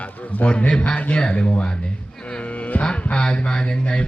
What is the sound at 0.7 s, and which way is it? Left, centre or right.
Speech, left.